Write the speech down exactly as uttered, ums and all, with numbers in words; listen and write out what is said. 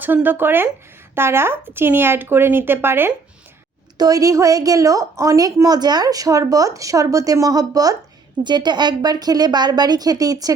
পছন্দ করেন তারা চিনি অ্যাড করে নিতে পারেন। তৈরি হয়ে গেল অনেক মজার শরবত, শরবতে মহব্বত, যেটা একবার খেলে বারবারই খেতে ইচ্ছে।